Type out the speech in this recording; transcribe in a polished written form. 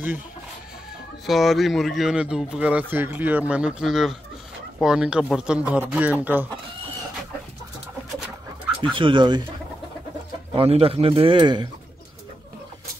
जी सारी मुर्गियों ने धूप वगैरह सेक लिया है। मैंने उतनी देर पानी का बर्तन भर दिया इनका। पीछे हो जावे, पानी रखने दे।